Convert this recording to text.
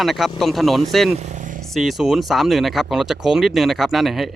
นะครับตรงถนนเส้น 4031 นะครับของเราจะโค้งนิดนึงนะครับนั่นให้